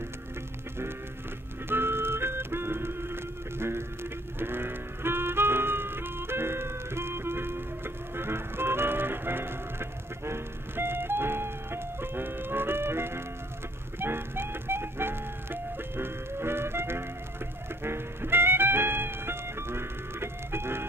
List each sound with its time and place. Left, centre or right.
1.7 s music: right